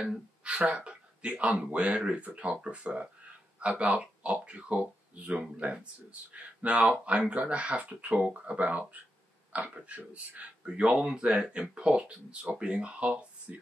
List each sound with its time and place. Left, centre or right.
0.4 s speech: right